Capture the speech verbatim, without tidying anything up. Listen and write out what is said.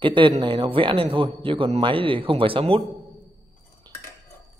Cái tên này nó vẽ lên thôi chứ còn máy thì không phải sáu mút.